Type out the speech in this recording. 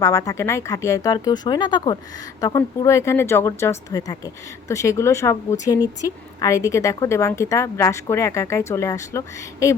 বাবা থাকে না, এই খাটিয়ায় তো আর কেউ শোয় না, তখন তখন পুরো এখানে জবরদস্ত হয়ে থাকে। তো সেগুলো সব গুছিয়ে নিচ্ছি। আর এদিকে দেখো দেবাঙ্কিতা ব্রাশ করে একা একাই চলে আসলো। এই।